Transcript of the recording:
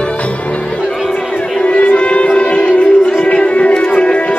(no speech)